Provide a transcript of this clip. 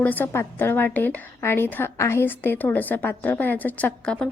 थोडंसं पातळ वाटेल आणि इथं आहेच ते थोडंसं पातळ, पण याचा चक्का पण.